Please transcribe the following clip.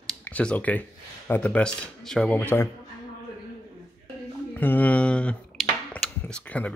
It's just okay. Not the best. Let's try it one more time. It's kind of